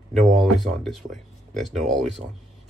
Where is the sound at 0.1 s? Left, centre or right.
Centre.